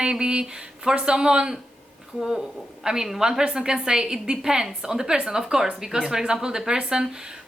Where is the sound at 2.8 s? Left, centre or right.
Centre.